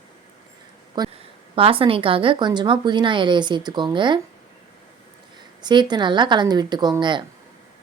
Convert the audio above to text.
வாசனைக்காக கொஞ்சமாக புதினா இலையை சேர்த்துக்கோங்க. சேர்த்து நல்லா கலந்து விட்டுக்கோங்க.